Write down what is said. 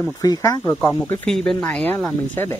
Một phi khác rồi, còn một cái phi bên này á, là mình sẽ để.